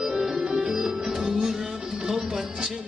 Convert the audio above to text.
Turang opat.